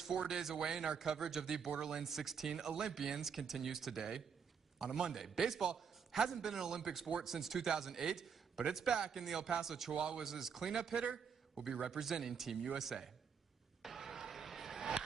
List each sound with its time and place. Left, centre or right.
0.3 s a man's voice: centre
10.7 s a man's voice: centre
13.8 s a sound: centre